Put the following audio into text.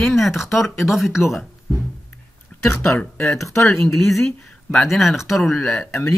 هتختار إضافة لغة، تختار الإنجليزي، بعدين هنختاره الأمريكي.